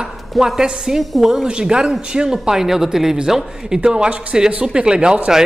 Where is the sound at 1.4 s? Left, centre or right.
Right.